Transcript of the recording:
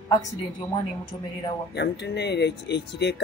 Accident omwana emutomererawa? Yamutomerera Ekireka.